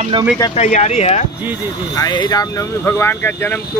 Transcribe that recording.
रामनवमी का तैयारी है। जी जी जी। यही रामनवमी भगवान का जन्म।